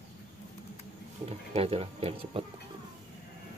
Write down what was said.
Udah, ini aja lah biar cepat.